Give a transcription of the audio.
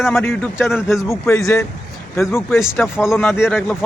আমার YouTube channel, Facebook পেজে, Facebook পেজটা ফলো না দিয়ে রাখলে।